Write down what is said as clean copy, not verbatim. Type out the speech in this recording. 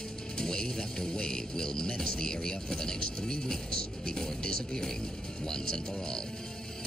Wave after wave will menace the area for the next 3 weeks before disappearing once and for all.